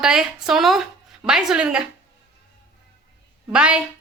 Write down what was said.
மக்களே, சோனு பாய் சொல்லிருங்க. பாய்.